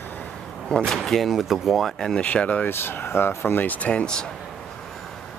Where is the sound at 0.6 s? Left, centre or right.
Centre.